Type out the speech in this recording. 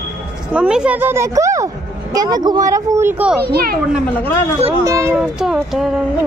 Mummy से तो देखो कैसे घुमा रहा फूल को। फूल तोड़ने में लग रहा है।